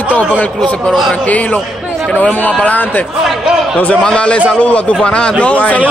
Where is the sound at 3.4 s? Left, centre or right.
Centre.